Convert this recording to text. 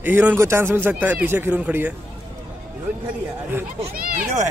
Heroine को chance मिल सकता है, पीछे एक हीरोइन खड़ी है। हीरोइन खड़ी है, अरे तो हीरो है।